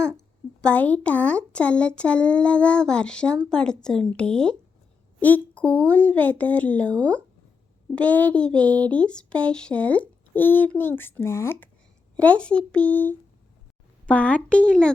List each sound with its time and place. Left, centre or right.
0.6 s speech: centre